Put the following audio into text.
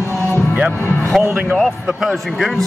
Yep, holding off the Persian Goons.